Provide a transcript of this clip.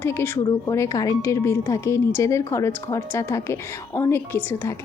থেকে শুরু করে কারেন্টের বিল থাকে, নিজেদের খরচ খরচা থাকে, অনেক কিছু থাকে।